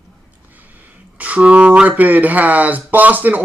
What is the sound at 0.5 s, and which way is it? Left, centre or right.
Speech, right.